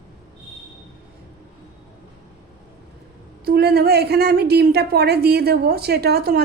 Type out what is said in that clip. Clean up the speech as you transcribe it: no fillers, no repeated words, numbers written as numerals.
তুলে নেবো। এখানে আমি ডিমটা পরে দিয়ে দেবো, সেটাও তোমাদের।